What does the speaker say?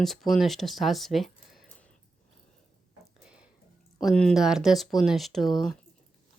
ಒಂದು ಸ್ಪೂನಷ್ಟು ಸಾಸಿವೆ, ಒಂದು ಅರ್ಧ ಸ್ಪೂನಷ್ಟು.